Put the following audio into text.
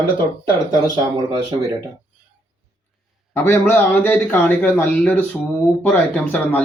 തൊട്ടടുത്താണ് ഷാമോൾ കളക്ഷൻ വരിക കേട്ടോ. അപ്പോൾ നമ്മൾ ആദ്യമായിട്ട് കാണിക്കുന്നത് നല്ലൊരു സൂപ്പർ ഐറ്റംസ് ആണ്.